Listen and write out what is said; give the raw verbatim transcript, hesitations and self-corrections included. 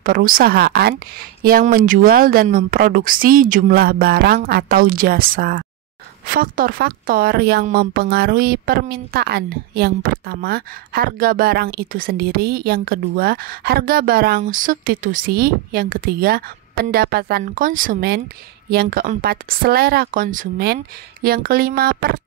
Perusahaan yang menjual dan memproduksi jumlah barang atau jasa. Faktor-faktor yang mempengaruhi permintaan. Yang pertama, harga barang itu sendiri. Yang kedua, harga barang substitusi. Yang ketiga, pendapatan konsumen. Yang keempat, selera konsumen. Yang kelima,